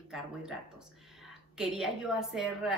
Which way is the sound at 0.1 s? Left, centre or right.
Centre.